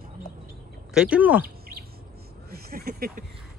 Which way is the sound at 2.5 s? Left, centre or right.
Right.